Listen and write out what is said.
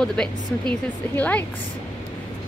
All the bits and pieces that he likes.